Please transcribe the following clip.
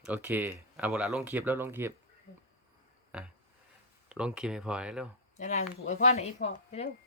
โอเคเอาบักหลาลงคลิปแล้วลงคลิป อ่ะ ลงคลิปให้พอให้เร็ว เวลาอวยพรให้อีพ่อเร็ว